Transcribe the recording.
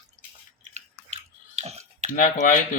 ఇందాక వాయితో.